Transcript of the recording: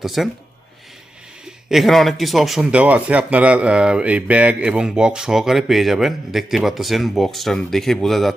পাচ্ছেন এখানে অনেক কিছু অপশন দেওয়া আছে, আপনারা এই ব্যাগ এবং বক্স সহকারে পেয়ে যাবেন। দেখতে পাচ্ছেন বক্সটা দেখে বোঝা যাচ্ছে।